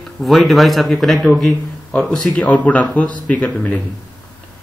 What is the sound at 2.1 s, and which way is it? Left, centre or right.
Speech, centre.